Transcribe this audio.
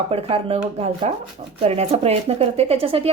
पापडखार न घालता करण्याचा प्रयत्न करते. त्याच्यासाठी.